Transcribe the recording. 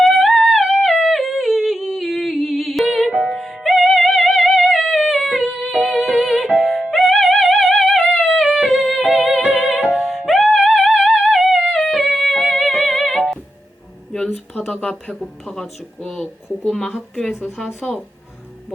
연습하다가 배고파가지고 고구마 학교에서 사서.